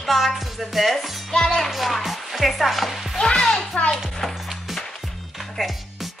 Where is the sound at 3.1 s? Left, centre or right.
Centre.